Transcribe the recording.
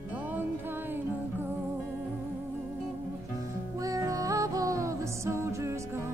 Long time ago, where have all the soldiers gone?